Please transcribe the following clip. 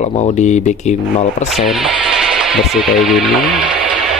Mau dibikin 0% bersih kayak gini.